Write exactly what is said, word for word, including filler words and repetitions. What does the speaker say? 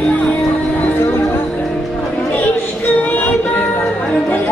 इश्क।